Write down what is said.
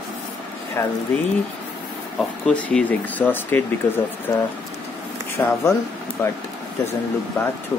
Healthy. Of course, he is exhausted because of the travel, but doesn't look bad to